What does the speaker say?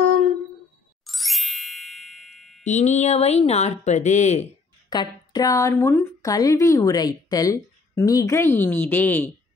இனியவை 40. கற்றார்முன் கல்வி உரைத்தல் மிக இனிதே.